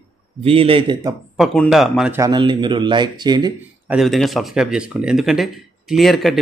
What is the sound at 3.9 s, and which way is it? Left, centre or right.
Speech, centre.